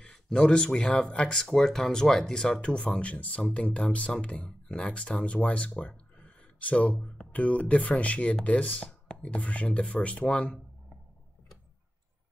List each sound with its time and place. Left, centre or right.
0.0 s speech: centre